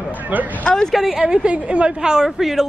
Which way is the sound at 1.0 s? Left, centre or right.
Centre.